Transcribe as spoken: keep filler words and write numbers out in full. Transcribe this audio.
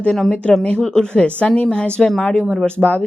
તેનો મિત્ર મેહુલ ઉર્ફે સની મહેશભાઈ માળી, ઉંમર વર્ષ બાવીસ.